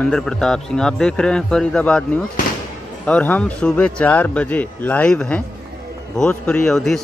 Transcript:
महेंद्र प्रताप सिंह। आप देख रहे हैं फरीदाबाद न्यूज़ और हम सुबह 4 बजे लाइव हैं भोजपुरी अवधी।